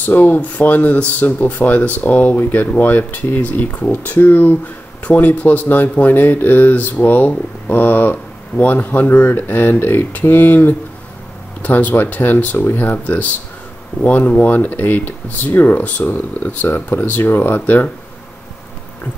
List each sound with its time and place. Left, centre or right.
0.0 s speech: left